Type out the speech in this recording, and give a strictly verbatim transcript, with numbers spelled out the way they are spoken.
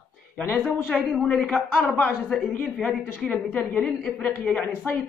يعني أعزائي المشاهدين هنالك أربع جزائريين في هذه التشكيلة المثالية للإفريقية، يعني سيطرة.